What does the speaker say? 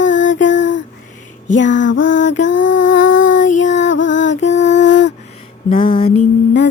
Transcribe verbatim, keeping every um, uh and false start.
ಯಾವಾಗ ಯಾವಾಗ ನಾನಿನ್ನ.